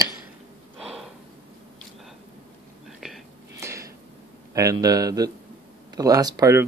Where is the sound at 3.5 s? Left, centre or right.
Centre.